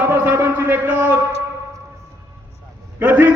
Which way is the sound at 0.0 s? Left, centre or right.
Right.